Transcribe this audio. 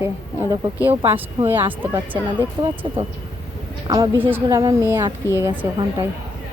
দেখো কেউ পাশ হয়ে আসতে পারছে না, দেখতে পাচ্ছ তো? আমার বিশেষ করে আমার মেয়ে আটকিয়ে গেছে ওখানটায়।